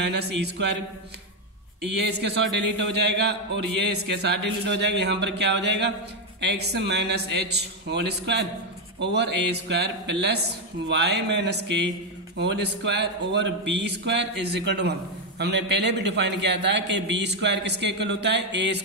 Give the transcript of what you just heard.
Minus e square, ये इसके साथ डिलीट हो जाएगा और ये इसके साथ डिलीट हो जाएगा। यहाँ पर क्या हो जाएगा? X minus h whole square over a square plus y minus k whole square over b square is equal to 1। हमने पहले भी डिफाइन किया था कि बी स्क्वायर किसके इक्वल होता है? ए।